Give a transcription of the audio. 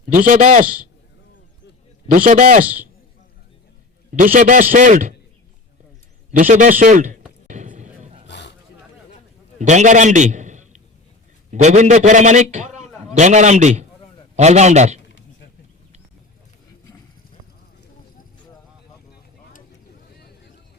210, 210, 210 sold, 210 sold. Gangaramdi, Gobinda Paramanik, Gangaramdi, allrounder.